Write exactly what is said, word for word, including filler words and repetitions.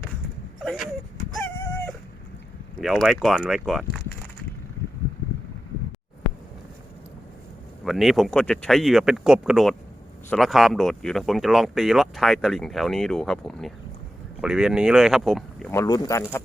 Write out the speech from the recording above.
เดี๋ยวไว้ก่อนไว้ก่อน วันนี้ผมก็จะใช้เหยื่อเป็นกบกระโดดสารคามโดดอยู่นะผมจะลองตีเลาะชายตลิ่งแถวนี้ดูครับผมเนี่ย บริเวณนี้เลยครับผมเดี๋ยวมาลุ้นกันครับ